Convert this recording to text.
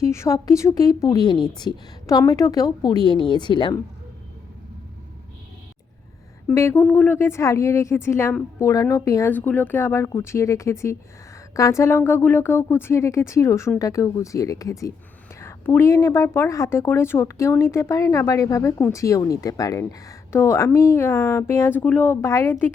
সব কিছুকেই পুড়িয়ে নিচ্ছি। টমেটোকেও পুড়িয়ে নিয়েছিলাম। বেগুনগুলোকে ছাড়িয়ে রেখেছিলাম, পোড়ানো পেঁয়াজগুলোকে আবার কুচিয়ে রেখেছি, কাঁচা লঙ্কাগুলোকেও কুচিয়ে রেখেছি, রসুনটাকেও কুচিয়ে রেখেছি। পুড়িয়ে নেবার পর হাতে করে চটকেও নিতে পারেন, আবার এভাবে কুচিয়েও নিতে পারেন। তো আমি পেঁয়াজগুলো বাইরের দিকে।